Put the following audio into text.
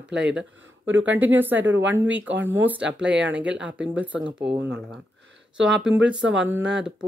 Apply ചെയ്ത് ഒരു continuous ആയിട്ട് ഒരു 1 week almost apply ചെയ്യുകയാണെങ്കിൽ ആ പിമ്പിൾസ് അങ്ങ് പോകും എന്നുള്ളതാണ്. സോ ആ പിമ്പിൾസ് വന്ന് അത്.